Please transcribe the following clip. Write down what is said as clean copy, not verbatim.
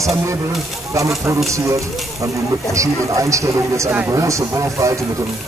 Wassernebel damit produziert, haben die mit verschiedenen Einstellungen jetzt eine große Wurfweite mit dem